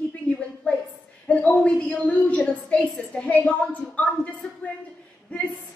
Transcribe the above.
Keeping you in place, and only the illusion of stasis to hang on to undisciplined, this